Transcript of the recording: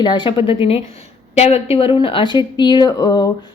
अशा पद्धतीने त्या व्यक्तीवरून असे तीळ.